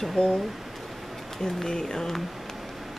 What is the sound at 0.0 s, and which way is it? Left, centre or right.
Speech, centre.